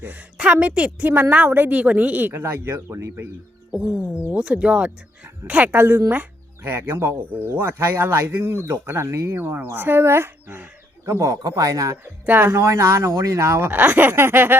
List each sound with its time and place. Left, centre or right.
0.0 s a woman's voice: right
0.9 s speech: right
1.7 s a woman's voice: right
2.4 s speech: right
3.7 s music: centre
4.1 s a woman's voice: right
7.3 s speech: right
7.6 s speech: right
11.2 s speech: right
12.2 s speech: right
12.5 s speech: right
13.6 s speech: right